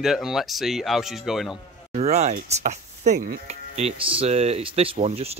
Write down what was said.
And let's see how she's going on. Right, I think it's this one just